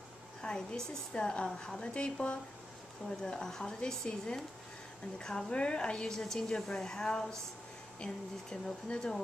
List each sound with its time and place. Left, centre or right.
0.4 s a woman's voice: centre